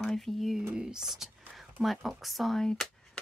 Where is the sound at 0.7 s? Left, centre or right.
Centre.